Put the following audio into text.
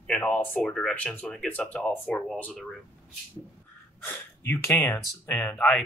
in all four directions when it gets up to all four walls of the room. You can, and I